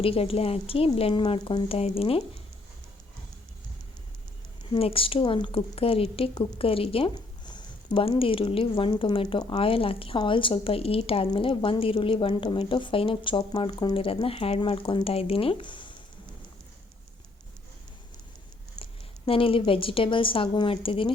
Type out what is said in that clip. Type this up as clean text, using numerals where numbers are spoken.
ಹುರಿಗಡಲೆ ಹಾಕಿ blend ಮಾಡ್ಕೊತಾ ಇದ್ದೀನಿ. Next ಒಂದು ಕುಕ್ಕರ್ ಇಟ್ಟು ಕುಕ್ಕರಿಗೆ ಒಂದು ಈರುಳ್ಳಿ, ಒಂದು ಟೊಮೆಟೊ, ಆಯಿಲ್ ಹಾಕಿ ಆಯಿಲ್ ಸ್ವಲ್ಪ ಹೀಟ್ ಆದಮೇಲೆ ಒಂದು ಈರುಳ್ಳಿ, ಒಂದು ಟೊಮೆಟೊ ಫೈನಾಗಿ ಚಾಪ್ ಮಾಡ್ಕೊಂಡಿರೋದನ್ನ ಆ್ಯಡ್ ಮಾಡ್ಕೊತಾ ಇದ್ದೀನಿ. ನಾನಿಲ್ಲಿ ವೆಜಿಟೇಬಲ್ಸ್ ಸಾಗು ಮಾಡ್ತಿದ್ದೀನಿ.